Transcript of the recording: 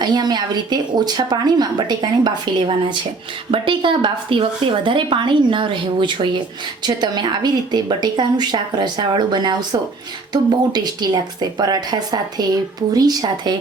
અહીંયા મેં આવી રીતે ઓછા પાણીમાં બટેકાને બાફી લેવાના છે. બટેકા બાફતી વખતે વધારે પાણી ન રહેવું જોઈએ. જો તમે આવી રીતે બટેકાનું શાક રસાવાળું બનાવશો તો બહુ ટેસ્ટી લાગશે, પરાઠા સાથે, પૂરી સાથે.